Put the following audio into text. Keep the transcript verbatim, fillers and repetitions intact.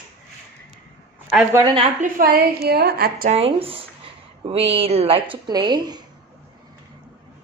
I've got an amplifier here. At times we like to play.